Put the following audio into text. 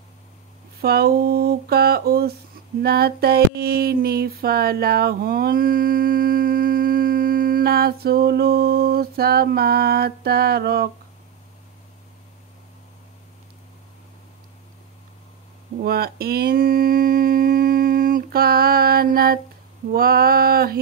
فوق اثنتين فلهن ثلث ما ترك وإن كانت واحدة.